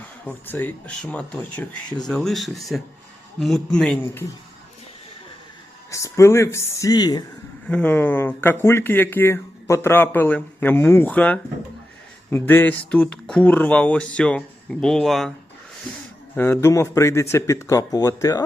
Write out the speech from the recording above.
Оцей шматочок ще залишився мутненький. Спилив всі какульки, які потрапили. Муха десь тут, курва ось була. Думав, прийдеться підкапувати.